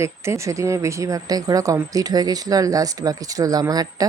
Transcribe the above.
দেখতে। সেদিনের বেশিরভাগটাই ঘোরা কমপ্লিট হয়ে গেছিলো, আর লাস্ট বাকি ছিল লামাহাট্টা।